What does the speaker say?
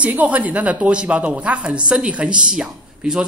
结构很简单的多细胞动物，它身体很小，比如说。